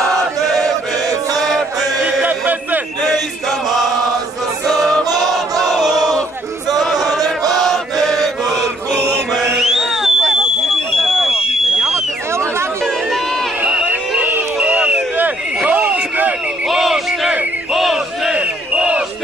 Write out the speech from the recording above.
И ДПС! Не искам аз да съм отдолу, за да не падне върху мен. Още! Още! Още! Още!